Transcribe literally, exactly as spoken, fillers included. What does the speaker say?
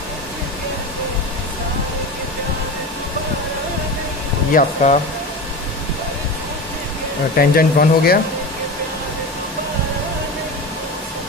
ये आपका tangent one हो गया।